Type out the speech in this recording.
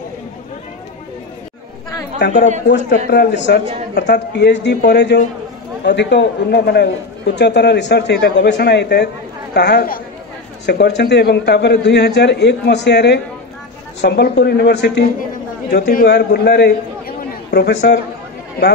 ତାଙ୍କର post doctoral research, ଅର୍ଥାତ୍ PhD ପରେ ଯେଉଁ ଅଧିକ ମାନେ ଉଚ୍ଚତର ରିସର୍ଚ୍ଚ ହେଇଥାଏ, ଗବେଷଣା ହେଇଥାଏ, ତାହା ସେ କରିଛନ୍ତି। ଏବଂ ତାପରେ 2001 ମସିହାରେ ସମ୍ବଲପୁର ୟୁନିଭର୍ସିଟି ଜ୍ୟୋତି ବିହାର ବୁର୍ଲାରେ ପ୍ରଫେସର।